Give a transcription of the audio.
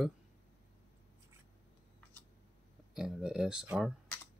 And the SR.